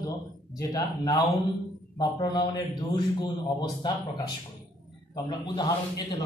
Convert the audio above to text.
যেটা নাউন বা প্রোনাউনের দোষ, গুণ, অবস্থা প্রকাশ করে। তো আমরা উদাহরণ এতে।